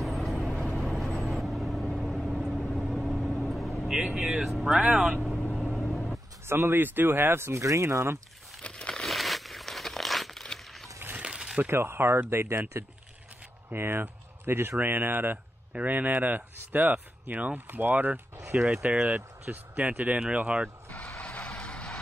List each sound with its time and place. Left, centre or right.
0.0 s vehicle: centre
1.0 s vehicle: centre
1.3 s vehicle: centre
4.0 s speech: right
4.3 s speech: centre
5.6 s vehicle: centre
6.4 s speech: right
7.6 s speech: right
8.6 s crumpling: centre
11.1 s a sound: centre
11.7 s speech: right; by 20.7 s centre
21.2 s music: left